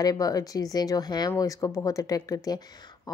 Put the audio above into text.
चीज़ें जो हैं वो इसको बहुत अट्रैक्ट करती हैं।